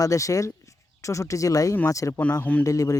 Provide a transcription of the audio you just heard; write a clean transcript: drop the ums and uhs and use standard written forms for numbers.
বাংলাদেশের 64 জেলায় মাছের পোনা হোম ডেলিভারি।